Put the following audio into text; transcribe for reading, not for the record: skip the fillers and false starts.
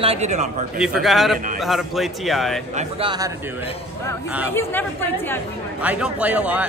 I did it on purpose. He forgot how to play TI. I forgot how to do it. Wow, he's never played TI before. I don't play a lot.